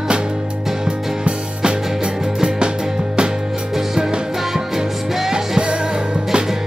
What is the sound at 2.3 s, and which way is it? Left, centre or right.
Music, centre.